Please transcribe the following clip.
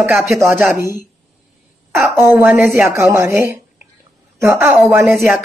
ကဖြစ်သွားကြပြီ။အော်ဝမ်းနည်းစရာကောင်းပါတယ်နော်။အော်ဝမ်းနည်းစရာ။